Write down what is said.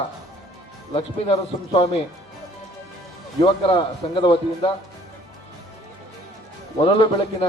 ಲಕ್ಷ್ಮೀ ನರಸಿಂಹಸ್ವಾಮಿ ಯುವಕರ ಸಂಘದ ವತಿಯಿಂದ ಒನಲು ಬೆಳಕಿನ.